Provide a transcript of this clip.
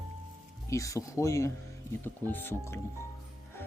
І сухої, і такої з цукром.